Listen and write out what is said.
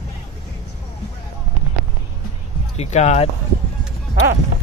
You got.